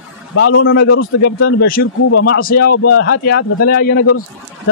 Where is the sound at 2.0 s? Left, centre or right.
Left.